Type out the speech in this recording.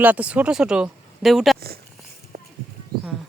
তো ছোট ছোট দে উঠা। হ্যাঁ।